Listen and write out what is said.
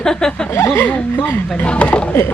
ง่อมง่อมง่อมไปเลย